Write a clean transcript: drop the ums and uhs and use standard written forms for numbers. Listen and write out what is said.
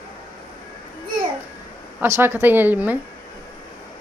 Aşağı kata inelim mi?